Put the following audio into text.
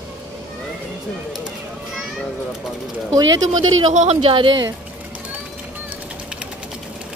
हो ये तुम उधर ही रहो, हम जा रहे हैं।